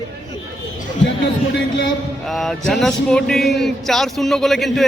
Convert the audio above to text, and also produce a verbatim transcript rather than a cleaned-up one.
জান্নাত sporting club. জান্নাত sporting চার শূন্য গোলে কিন্তু।